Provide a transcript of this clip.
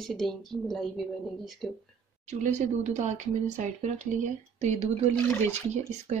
सी दही की मलाई भी बनेगी इसके ऊपर। चूल्हे से दूध उतार के मैंने साइड पर रख लिया है। तो ये दूध वाली ही देचकी है, इसको।